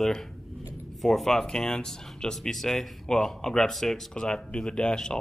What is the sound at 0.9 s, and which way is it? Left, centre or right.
Speech, centre.